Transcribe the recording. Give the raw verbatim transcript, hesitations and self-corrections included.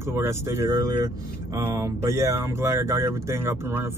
What I stated earlier. Um, but yeah, I'm glad I got everything up and running.